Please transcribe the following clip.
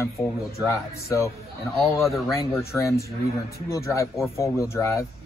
Four-wheel drive. So in all other Wrangler trims, you're either in two-wheel drive or four-wheel drive.